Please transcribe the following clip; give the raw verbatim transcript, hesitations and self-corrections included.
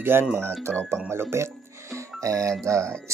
Mga tropang malupit. And uh,